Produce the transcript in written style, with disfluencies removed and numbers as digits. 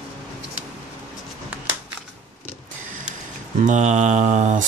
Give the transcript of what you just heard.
На